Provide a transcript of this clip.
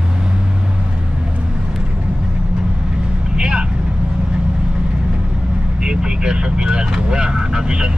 Ya. Di 392 habisan.